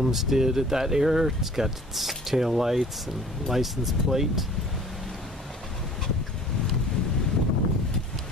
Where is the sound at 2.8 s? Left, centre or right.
Centre.